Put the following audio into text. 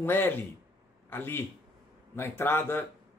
L ali na entrada.